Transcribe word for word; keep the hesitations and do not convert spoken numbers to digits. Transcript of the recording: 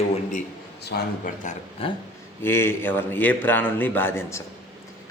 వండి స్వామికి పెడతారు. ఏ ఎవరిని ఏ ప్రాణుల్ని బాధించరు.